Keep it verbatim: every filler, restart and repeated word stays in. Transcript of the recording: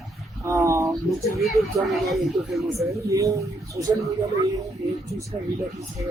ఆ, మంచి YouTube channel ద్వారా ఎంతో ఫేమస్ అయ్యారు. ఏ సోషల్ మీడియాలో ఏ ఏం చూసినా వీళ్ళ.